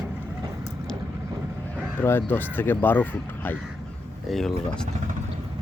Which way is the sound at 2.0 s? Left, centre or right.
Left.